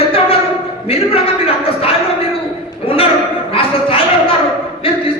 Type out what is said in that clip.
ఎంత ఉన్నారు మీరు కూడా, మీరు అంత స్థాయిలో మీరు ఉన్నారు, రాష్ట్ర స్థాయిలో ఉన్నారు. మీరు.